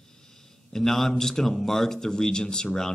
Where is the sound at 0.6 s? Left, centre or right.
Centre.